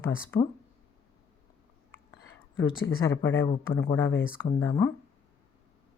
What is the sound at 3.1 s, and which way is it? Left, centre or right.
Speech, centre.